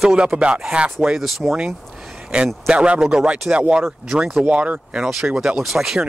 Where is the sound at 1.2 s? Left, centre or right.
Centre.